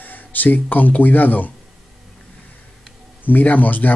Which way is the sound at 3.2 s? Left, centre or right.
Left.